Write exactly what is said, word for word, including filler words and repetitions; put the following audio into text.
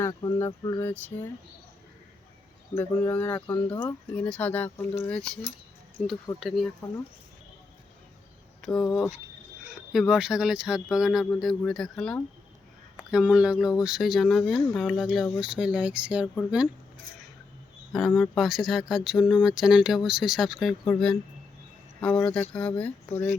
আকন্দা ফুল রয়েছে, বেগুনি রঙের আকন্দ, এখানে সাদা আকন্দ রয়েছে, কিন্তু ফোটেনি এখনো। তো এই বর্ষাকালে ছাদ বাগান আপনাদের ঘুরে দেখালাম, কেমন লাগলো অবশ্যই জানাবেন। ভালো লাগলে অবশ্যই লাইক শেয়ার করবেন, আর আমার পাশে থাকার জন্য আমার চ্যানেলটি অবশ্যই সাবস্ক্রাইব করবেন। আবারও দেখা হবে পরের।